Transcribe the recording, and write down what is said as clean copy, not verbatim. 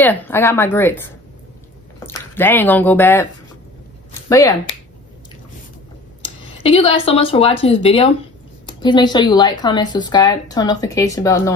Yeah, I got my grits. They ain't gonna go bad. But yeah. Thank you guys so much for watching this video. Please make sure you like, comment, subscribe, turn notification bell.